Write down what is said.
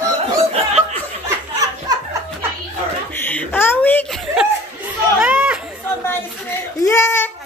A week. Yeah.